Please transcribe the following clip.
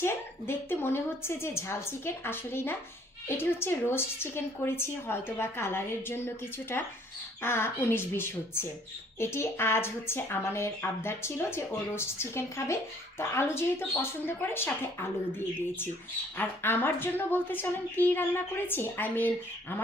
দেখতে মনে হচ্ছে যে ঝাল চিকেন, আসলেই না, এটি হচ্ছে রোস্ট চিকেন করেছি, হয়তো বা কালারের জন্য কিছুটা 19-20 হচ্ছে। এটি আজ হচ্ছে আমানের আবদার ছিল যে ও রোস্ট চিকেন খাবে, তো আলু যেহেতু পছন্দ করে সাথে আলু দিয়ে দিয়েছি। আর আমার জন্য বলতে চলেন কি রান্না করেছি, I mean আমার।